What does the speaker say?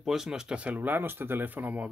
Pues nuestro celular, nuestro teléfono móvil.